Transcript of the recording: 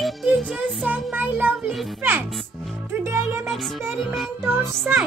Teachers and my lovely friends. Today I am experiment of science.